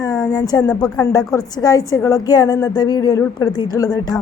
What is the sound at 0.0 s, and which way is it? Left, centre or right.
A woman's voice, centre.